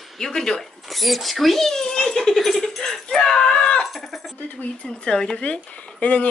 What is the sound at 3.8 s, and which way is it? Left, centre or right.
Speech, centre.